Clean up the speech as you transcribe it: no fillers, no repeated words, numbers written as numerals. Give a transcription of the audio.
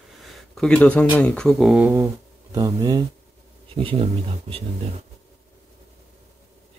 크기도 상당히 크고 그 다음에 싱싱합니다. 보시는 대로.